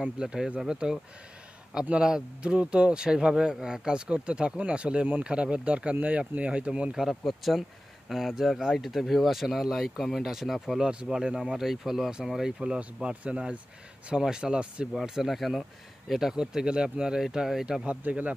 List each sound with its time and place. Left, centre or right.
0.0 s a man's voice: centre
7.0 s speech: centre
10.8 s speech: centre
12.5 s a man's voice: right
15.0 s speech: centre
17.8 s a man's voice: right